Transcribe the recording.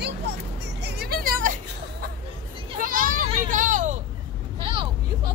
Come on, we go. Help. You supposed.